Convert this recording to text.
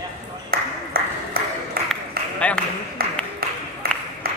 Allez,